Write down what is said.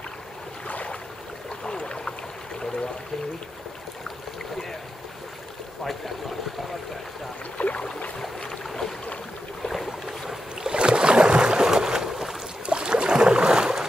Another opportunity. Yeah. I like that. I like that shot.